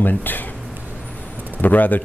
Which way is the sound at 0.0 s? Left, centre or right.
Left.